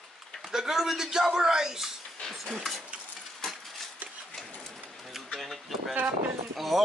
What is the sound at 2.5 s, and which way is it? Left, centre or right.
Speech, centre.